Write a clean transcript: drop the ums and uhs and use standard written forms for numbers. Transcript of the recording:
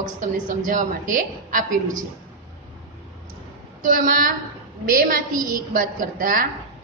તમને સમજાવવા માટે આપેલું છે. તો એમાં બેમાંથી એક બાદ કરતા.